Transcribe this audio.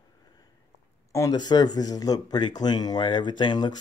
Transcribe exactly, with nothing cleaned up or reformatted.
On the surface, it looked pretty clean, right? Everything looks